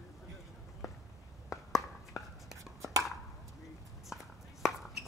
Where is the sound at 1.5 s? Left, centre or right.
Left.